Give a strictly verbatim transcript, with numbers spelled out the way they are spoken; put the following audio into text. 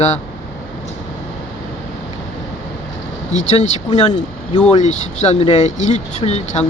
이천십구 년 유월 십삼 일에 일출 장.